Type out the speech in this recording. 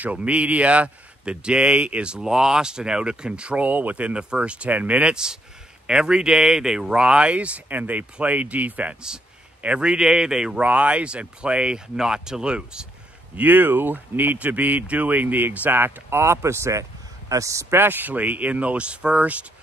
Media. The day is lost and out of control within the first 10 minutes. Every day they rise and they play defense. Every day they rise and play not to lose. You need to be doing the exact opposite, especially in those first